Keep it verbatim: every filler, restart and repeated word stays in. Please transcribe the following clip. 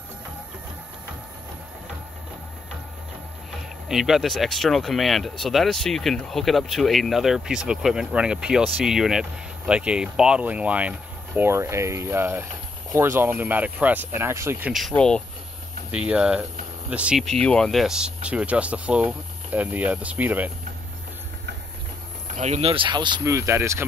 And you've got this external command. So that is so you can hook it up to another piece of equipment running a P L C unit, like a bottling line or a, uh, horizontal pneumatic press, and actually control the, uh, the C P U on this to adjust the flow and the, uh, the speed of it. Now you'll notice how smooth that is coming.